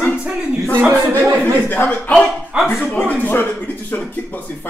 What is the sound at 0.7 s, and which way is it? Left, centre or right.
Speech, right.